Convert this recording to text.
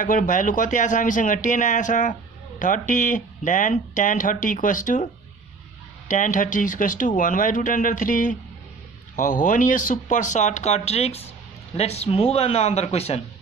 को भ्यालु कति आएछ हामीसँग? 10 आएछ। 30, then tan 30 equals to 1 by root under 3 हो नि। यो super shortcut tricks. Let's move on another question.